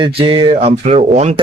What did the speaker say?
যে আপনার ওয়ান।